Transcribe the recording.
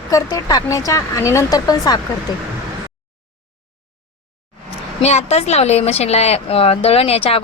करते टाकण्याच्या आणि नंतर पण साफ करते. मी आत्ताच लावले मशीनला दळण, याच्या.